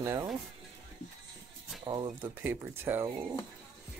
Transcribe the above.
Now, all of the paper towel.